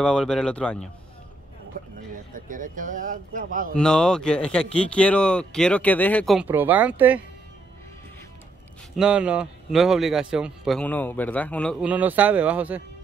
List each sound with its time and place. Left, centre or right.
0.0 s a man's voice: centre
1.8 s speech: right
3.7 s a man's voice: centre
8.9 s a man's voice: centre